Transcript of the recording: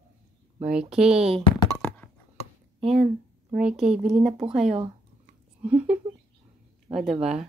Mary Kay. Ayan, Mary Kay, bili na po kayo. O, diba?